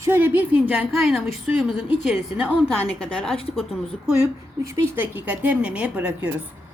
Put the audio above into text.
Şöyle bir fincan kaynamış suyumuzun içerisine 10 tane kadar açlık otumuzu koyup 3-5 dakika demlemeye bırakıyoruz.